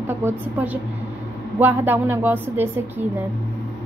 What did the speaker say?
Conta-gota, você pode guardar um negócio desse aqui, né?